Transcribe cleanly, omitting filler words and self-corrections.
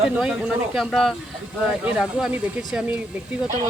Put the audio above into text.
নয়, ওনাদেরকে আমরা এর আগেও আমি দেখেছি, আমি ব্যক্তিগতভাবে।